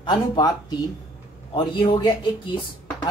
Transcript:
अनुपात 3 और ये हो गया 21।